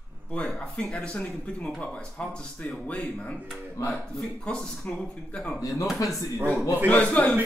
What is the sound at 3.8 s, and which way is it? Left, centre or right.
Speech, left.